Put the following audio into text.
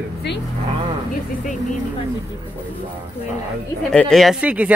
¿Sí? Ah. 16 tiene. Así que.